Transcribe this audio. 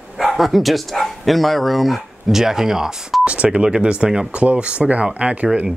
I'm just in my room jacking off. Let's take a look at this thing up close. Look at how accurate and